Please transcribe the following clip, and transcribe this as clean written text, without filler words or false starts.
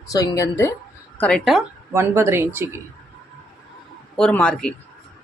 So இங்கேருந்து கரெக்டாக 9.5 இன்ச்சுக்கு ஒரு மார்க்கிங்.